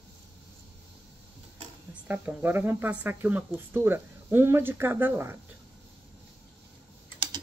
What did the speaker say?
Mas tá bom. Agora, vamos passar aqui uma costura, uma de cada lado.